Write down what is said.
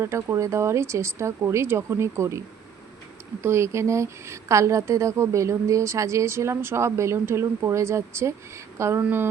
করে দেওয়ারই চেষ্টা করি যখনই করি। তো এখানে কাল রাতে দেখো বেলুন দিয়ে সাজিয়েছিলাম, সব বেলুন ঠেলুন পড়ে যাচ্ছে, কারণ।